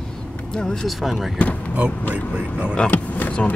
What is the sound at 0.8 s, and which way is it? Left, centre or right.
Speech, centre.